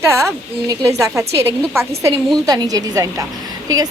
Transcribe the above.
একটা নেকলেস দেখাচ্ছি, এটা কিন্তু পাকিস্তানি মুলতানি যে ডিজাইনটা, ঠিক আছে।